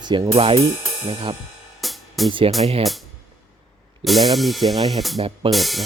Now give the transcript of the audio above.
เสียง ride นะครับ มีเสียง hi-hat และก็มีเสียง hi-hat แบบเปิดนะ